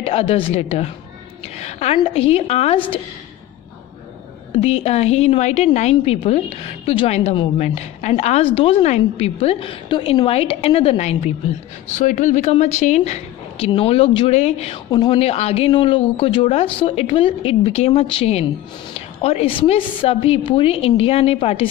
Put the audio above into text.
Others later. And he invited 9 people to join the movement and asked those 9 people to invite another 9 people. So it will become a chain कि 9 लोग जुड़े, उन्होंने आगे 9 लोगों को जोड़ा, so it became a chain. और इसमें सभी पूरी इंडिया ने।